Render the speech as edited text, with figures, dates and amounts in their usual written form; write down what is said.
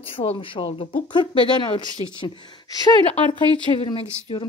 Olmuş oldu. Bu 40 beden ölçüsü için. Şöyle arkayı çevirmek istiyorum.